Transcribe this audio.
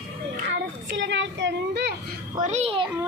அடுத்த சில நாட்கள் வந்து ஒரு.